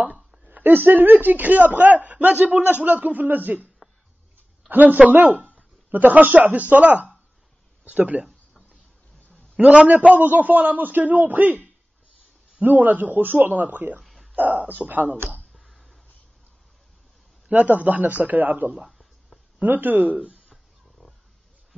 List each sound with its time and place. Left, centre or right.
0.5 s speech: right
4.6 s speech: right
9.8 s speech: right
12.6 s speech: right
14.0 s a sound: centre
14.3 s speech: right
15.5 s a sound: centre
17.5 s speech: right
18.9 s a sound: centre
19.6 s speech: right
20.2 s a sound: right
21.0 s wild animals: left